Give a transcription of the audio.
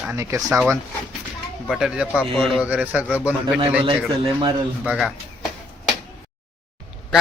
अनिकेत सावंत. बटाट्याचे पापड वगैरे सगळं बनवून भेटेल यांच्याकडे. बघा.